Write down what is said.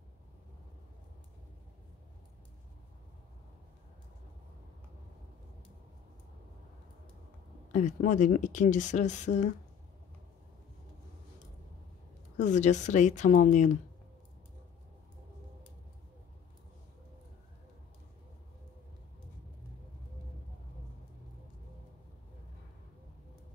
Evet, modelin ikinci sırası. Hızlıca sırayı tamamlayalım.